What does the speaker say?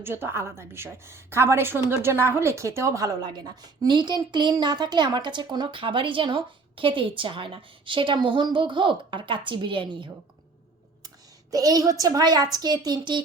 তো আলাদা বিষয়। খাবারের সৌন্দর্য না হলে খেতেও ভালো লাগে না। Neat and clean না থাকলে আমার কাছে কোনো খাবারই যেন খেতে ইচ্ছা হয় না, সেটা মোহনভোগ হোক আর কাচ্চি বিরিয়ানি হোক। তো এই হচ্ছে ভাই আজকে তিনটি।